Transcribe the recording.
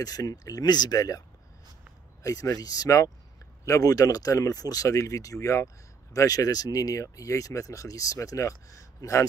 Adfen lmezbala. Aytma d yessma, labud ad neɣtanem lfurṣa di lvidyu-ya bac ad asen-nini i aytmatnex d yessmatnex, nhar n